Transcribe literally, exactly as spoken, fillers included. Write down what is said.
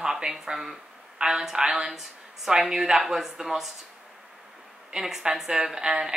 Hopping from island to island. So I knew that was the most inexpensive and